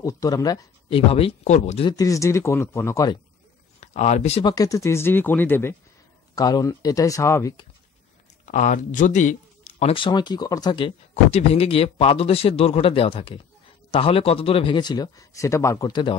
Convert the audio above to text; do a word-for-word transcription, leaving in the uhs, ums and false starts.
উত্তর আমরা এইভাবেই করব যদি তিরিশ ডিগ্রি কোণ উৎপন্ন করে। আর বেশিরভাগ ক্ষেত্রে তিরিশ ডিগ্রি কোণই দেবে, কারণ এটাই স্বাভাবিক। আর যদি অনেক সময় কি করা থাকে, খুঁটি ভেঙে গিয়ে পাদদেশের দৈর্ঘ্যটা দেওয়া থাকে, তাহলে কত দূরে ভেঙেছিল সেটা বার করতে দেওয়া।